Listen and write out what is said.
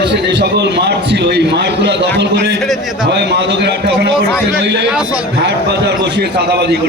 যে সকল মাঠ ছিল এই মাঠগুলো দখল করে হয় মাদকের আড্ডাখানা করেছে, নইলে হাট বাজার বসিয়ে চাঁদাবাজি।